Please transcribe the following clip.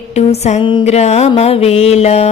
సంగ్రామ వేళ.